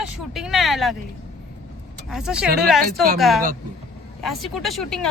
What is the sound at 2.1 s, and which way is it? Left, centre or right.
Speech, centre.